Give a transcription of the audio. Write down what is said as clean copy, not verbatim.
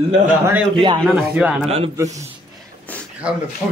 यो हान न, यो हान।